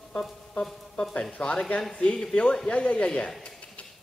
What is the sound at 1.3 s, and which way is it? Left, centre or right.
Speech, left.